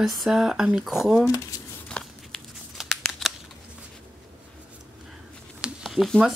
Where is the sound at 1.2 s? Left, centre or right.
Left.